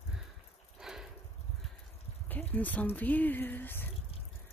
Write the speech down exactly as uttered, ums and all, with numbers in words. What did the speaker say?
Getting some views.